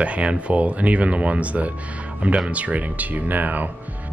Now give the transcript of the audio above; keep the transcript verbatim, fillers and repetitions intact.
A handful, and even the ones that I'm demonstrating to you now.